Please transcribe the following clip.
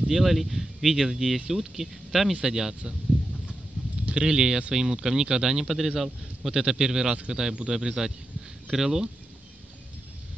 Сделали, видят, где есть утки, там и садятся. Крылья я своим уткам никогда не подрезал. Вот это первый раз, когда я буду обрезать крыло.